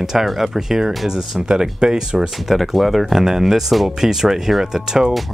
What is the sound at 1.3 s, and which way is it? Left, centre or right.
Speech, right.